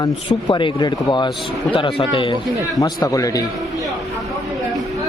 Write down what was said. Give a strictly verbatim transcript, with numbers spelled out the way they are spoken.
Super એ grade કપાસ ઉતારા સાથે, મસ્ત ક્વોલિટી.